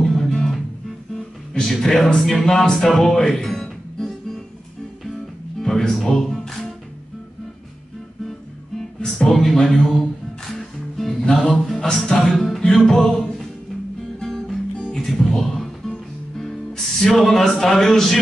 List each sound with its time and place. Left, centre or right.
0.0 s music: centre
1.5 s speech: centre
2.4 s music: centre
5.7 s music: centre
9.0 s a sound: centre
10.4 s music: centre
14.2 s music: centre
17.1 s speech: centre